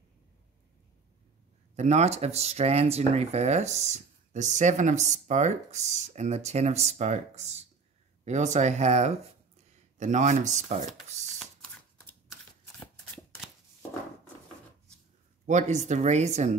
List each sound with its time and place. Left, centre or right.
1.8 s speech: right
11.3 s shuffling cards: centre
15.4 s speech: right